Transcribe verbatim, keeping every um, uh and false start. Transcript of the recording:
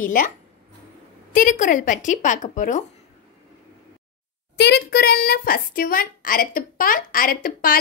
திருக்குறள் பற்றி பார்க்க போகிறோம். திருக்குறளில் ஃபஸ்ட்டு ஒன் அறத்துப்பால். அறத்துப்பால்.